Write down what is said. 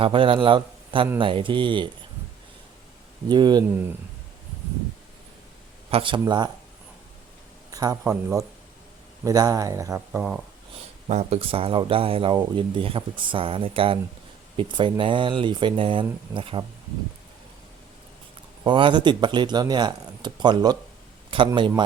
เพราะฉะนั้นแล้วท่านไหนที่ ยื่น พักชำระ ค่าผ่อนรถ ไม่ได้นะครับ ก็ มาปรึกษาเราได้เรายินดีให้คำปรึกษาในการปิดไฟแนนซ์รีไฟแนนซ์นะครับ เพราะว่าถ้าติดแบล็คลิสต์แล้วเนี่ยจะผ่อนรถคันใหม่